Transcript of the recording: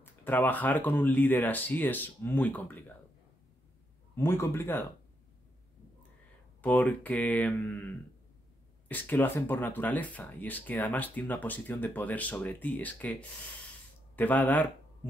Trabajar con un líder así es muy complicado. Muy complicado. Porque es que lo hacen por naturaleza y es que además tiene una posición de poder sobre ti. Es que te va a dar